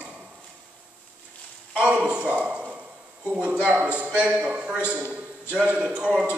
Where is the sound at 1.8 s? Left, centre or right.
Right.